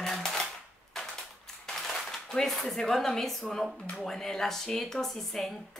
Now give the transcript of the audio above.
Queste secondo me sono buone, l'aceto si sente.